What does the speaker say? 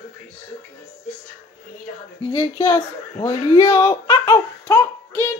VHS Radio. Uh-oh, talking.